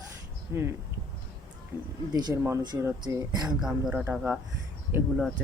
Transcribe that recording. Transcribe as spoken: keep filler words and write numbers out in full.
হুম দেশের মানুষের হচ্ছে ঘাম ঝরা টাকা এগুলো হচ্ছে।